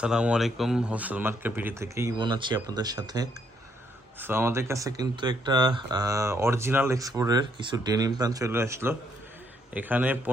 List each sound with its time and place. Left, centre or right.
0.0 s a man's voice: centre